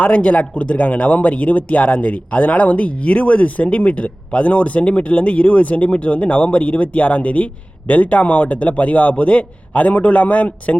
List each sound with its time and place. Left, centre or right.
0.0 s speech: left